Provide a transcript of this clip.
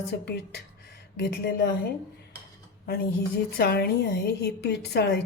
पीठ घेतलेलं आहे आणि ही जी चाळणी आहे ही पीठ चाळायची.